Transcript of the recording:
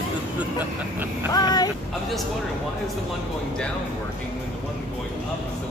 Bye. I'm just wondering, why is the one going down working when the one going up is the